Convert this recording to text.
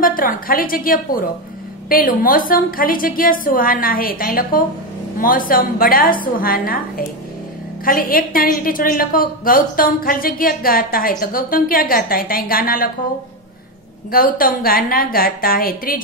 3, ખાલી જગ્યા પૂરો. પેલું, मौसम ખાલી જગ્યા सुहाना है. ત્યાં લખો, मौसम बड़ा सुहाना है. ખાલી એક નાની લીટી છોડીને લખો, ગૌતમ ખાલી જગ્યા गाता है. તો ગૌતમ ક્યાં गाता है? ત્યાં गाना લખો, ગૌતમ गाना गाता है. ત્રીજું.